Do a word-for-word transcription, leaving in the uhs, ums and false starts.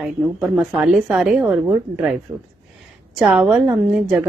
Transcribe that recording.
में ऊपर मसाले सारे और वो ड्राई फ्रूट्स। चावल हमने जगह।